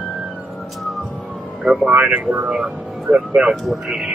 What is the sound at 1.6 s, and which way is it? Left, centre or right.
Speech, centre.